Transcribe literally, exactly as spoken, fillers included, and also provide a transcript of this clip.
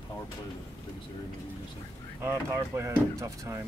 Power play, the biggest area maybe you're missing? Uh, power play had a tough time.